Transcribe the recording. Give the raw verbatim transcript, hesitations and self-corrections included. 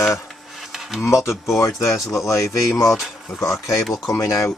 Uh, modded board, there's a little A V mod. We've got our cable coming out.